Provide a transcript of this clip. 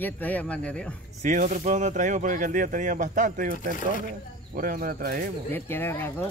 Sí, nosotros por eso no le trajimos porque aquel día tenían bastante, y usted entonces, por eso no le trajimos. Sí, tiene razón.